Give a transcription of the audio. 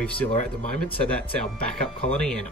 Reefzilla at the moment, so that's our backup colony, and